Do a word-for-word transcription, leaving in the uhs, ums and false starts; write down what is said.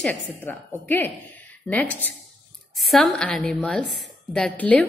et cetera. Okay. Next, some animals that live